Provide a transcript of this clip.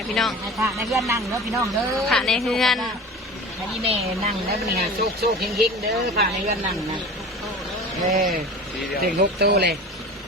พี่น้อง ให้พระในเฮือนนั่งเด้อพี่น้องเด้อ พระในเฮือน ให้อีแม่นั่งเด้อนี่ฮะโชคโชคเฮงๆเด้อพระในเฮือนนั่งนะ เออ ถึงหกโตเลย